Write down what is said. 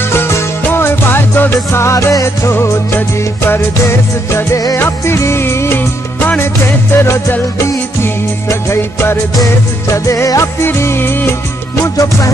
پوءِ واعدو وساري ٿو ڇڏي پرديس ڇڏي آ پرين، هاڻي جيترو جلدي ٿي سگهئي پرديس ڇڏي آ پرين، منهنجو.